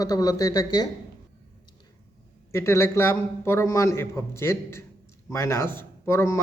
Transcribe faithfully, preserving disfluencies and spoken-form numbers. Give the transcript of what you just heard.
কথা বলতো এটাকে? এটা লিখলাম পরম মান F of Z minus পরম।